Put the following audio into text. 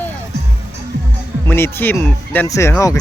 มื้อนี้ทีมแดนเซอร์เฮาก็